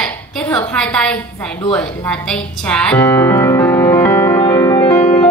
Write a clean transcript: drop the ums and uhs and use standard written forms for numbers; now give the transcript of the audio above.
Kết hợp hai tay, giải đuổi là tay trái.